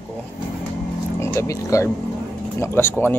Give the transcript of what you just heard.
Ko. Ang Dabit carb. Naklas ko kanina.